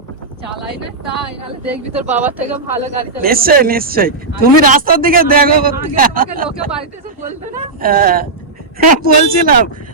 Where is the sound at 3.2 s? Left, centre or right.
Right.